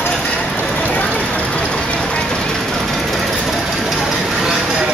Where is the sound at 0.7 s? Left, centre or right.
Left.